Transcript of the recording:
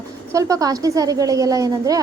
ಸ್ವಲ್ಪ ಕಾಸ್ಟ್ಲಿ ಸ್ಯಾರಿಗಳಿಗೆಲ್ಲ ಏನಂದರೆ.